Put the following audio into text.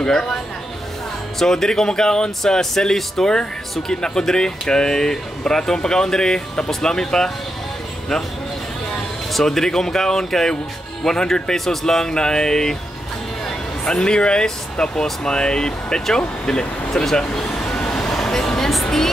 Lugar. So diri ko magkaon sa Selly Store. Sukit na ko diri kay barato ang pagkaon diri tapos lami pa. No? So diri ko magkaon kay 100 pesos lang na ay only rice tapos may pecho? Dili. Saan siya? With Nestea.